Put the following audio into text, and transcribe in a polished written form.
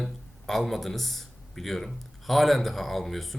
Almadınız biliyorum. Halen daha almıyorsunuz.